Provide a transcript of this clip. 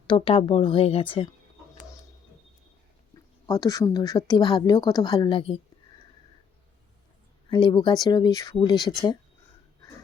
কতটা বড় হয়ে গেছে, কত সুন্দর, সত্যি ভাবলেও কত ভালো লাগে। লেবু গাছেরও বেশ ফুল এসেছে।